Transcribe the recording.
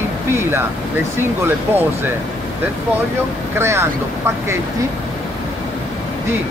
Infila le singole pose del foglio creando pacchetti di